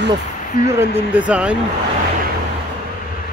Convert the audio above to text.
Immer führend im Design.